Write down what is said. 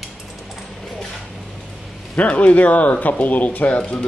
Apparently there are a couple little tabs in